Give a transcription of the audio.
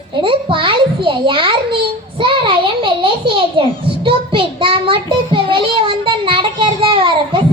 எது பாலிசியா? யார் நீ? Sir, I am LIC agent. Stupid. நான் மட்டும் இப்ப வெளியே வந்தா நடக்கிறதே வேற.